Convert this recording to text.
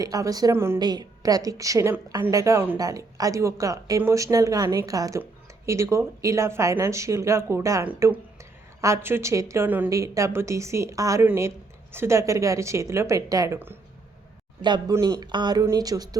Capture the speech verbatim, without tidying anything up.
అవసరం ఉండే ప్రతి క్షణం అండగా ఉండాలి. అది ఒక ఎమోషనల్గానే కాదు, ఇదిగో ఇలా ఫైనాన్షియల్గా కూడా అంటూ అర్చు చేతిలో నుండి డబ్బు తీసి ఆరునే సుధాకర్ గారి చేతిలో పెట్టాడు. డబ్బుని ఆరుని చూస్తూ.